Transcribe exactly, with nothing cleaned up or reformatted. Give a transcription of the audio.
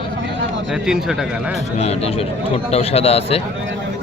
তিনশো টাকা না? হ্যাঁ, তিনশো। ঠোঁটটাও সাদা আছে।